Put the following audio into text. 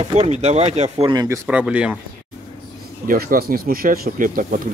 Оформить? Давайте оформим без проблем. Девушка, вас не смущает, что хлеб так в открытом?